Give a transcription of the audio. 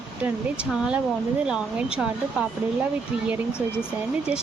అండి, చాలా బాగుంటుంది. Long and short పాపడిలా with ear rings వచ్చేసాయండి. Just.